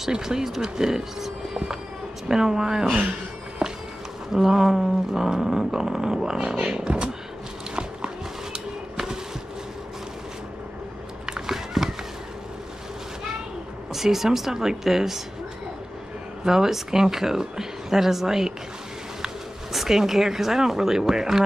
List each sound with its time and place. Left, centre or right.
0.1 s speech: centre
3.6 s walk: centre
4.3 s speech: centre
6.9 s speech: right
8.9 s a sound: centre
11.2 s biting: centre
13.9 s speech: centre
16.4 s speech: centre